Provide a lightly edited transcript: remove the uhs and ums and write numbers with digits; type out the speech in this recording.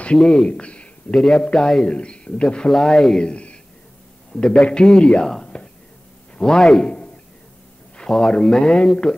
Snakes, the reptiles, the flies, the bacteria. Why? For man to